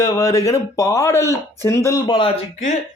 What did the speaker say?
வருகன்னு பாடல் செந்தில் பாலாஜிக்கு.